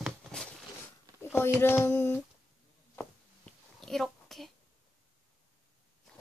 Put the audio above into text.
이거 이름 이렇게.